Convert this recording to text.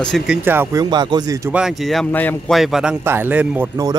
Xin kính chào quý ông bà, cô dì, chú bác, anh chị em. Nay em quay và đăng tải lên một lô đất.